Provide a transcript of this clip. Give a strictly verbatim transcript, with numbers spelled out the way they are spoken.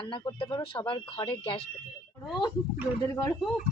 রান্না করতে পারো, সবার ঘরে গ্যাস পেতে যাবে। রোদের গরম।